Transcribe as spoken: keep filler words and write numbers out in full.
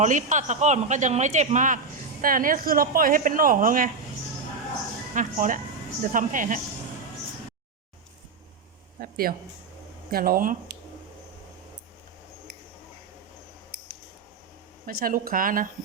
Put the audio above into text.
เรารีบตัดซะก่อนมันก็ยังไม่เจ็บมาก แต่อันนี้คือเราปล่อยให้เป็นหนองแล้วไง อ่ะพอแล้ว เดี๋ยวทำแผลให้ แป๊บเดียว อย่าร้องนะ ไม่ใช่ลูกค้านะ